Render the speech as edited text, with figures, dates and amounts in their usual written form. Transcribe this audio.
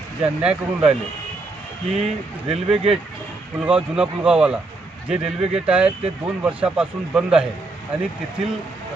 जे अन्याय करून राहिले की रेल्वे गेट पुलगाव, जुना पुलगाववाला जे रेल्वे गेट आहे ते 2 वर्षापासून बंद आहे आणि तेथील.